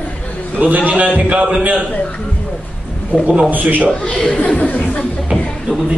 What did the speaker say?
누구든지 나한테 까불면 콧구멍 쑤셔. 누구든지.